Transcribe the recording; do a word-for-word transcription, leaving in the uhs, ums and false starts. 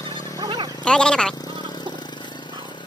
હવે જરા ના ભાવે.